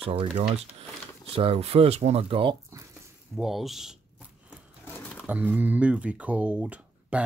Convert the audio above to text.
Sorry guys. So first one I got was a movie called